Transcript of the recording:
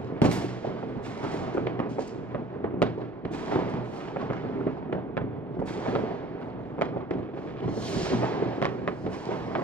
(no speech)